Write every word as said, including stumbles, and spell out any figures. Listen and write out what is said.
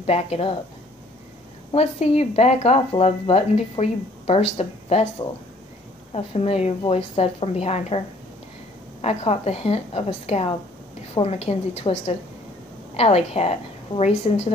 Back it up. Let's see you back off, love button, before you burst a vessel, a familiar voice said from behind her. I caught the hint of a scowl before Mackenzie twisted. Alley Cat racing to the